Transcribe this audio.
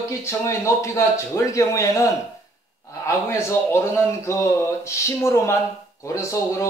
적기층의 높이가 적을 경우에는 아궁에서 오르는 그 힘으로만 고래 속으로.